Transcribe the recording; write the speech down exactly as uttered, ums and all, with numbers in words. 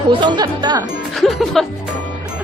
보성 같다.